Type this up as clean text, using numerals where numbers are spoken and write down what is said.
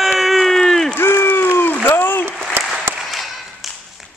You know.